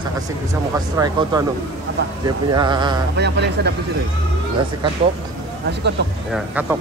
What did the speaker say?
Saya mau kasih try kau tu anu. Apa? Dia punya. Apa yang paling sedap di situ? Nasi katok. Nasi katok. Ya, katok.